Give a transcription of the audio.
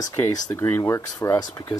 This case, the green works for us because